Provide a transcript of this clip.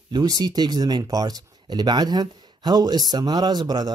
Lucy takes the main part. اللي بعدها: How is Samara's brother؟